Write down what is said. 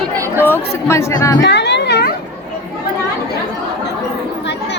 Cokes మంచిగా.